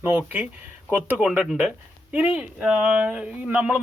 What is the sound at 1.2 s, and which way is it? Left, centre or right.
Speech, centre.